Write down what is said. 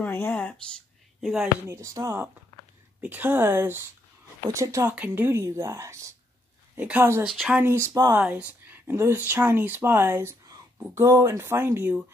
Apps, you guys need to stop, because what TikTok can do to you guys, it causes Chinese spies, and those Chinese spies will go and find you.